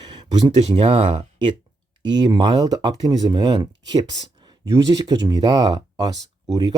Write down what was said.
무슨 뜻이냐? It, 이 mild optimism은 keeps, 유지시켜줍니다. us, 우리가.